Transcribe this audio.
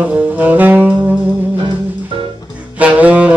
(no speech)